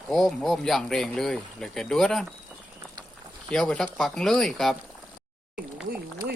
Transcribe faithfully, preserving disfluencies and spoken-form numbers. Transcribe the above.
โอมโอมอย่างแรงเลยเลยแกเดือดนะ เคี้ยวไปสักพักเลยครับ อุ้ยอุ้ย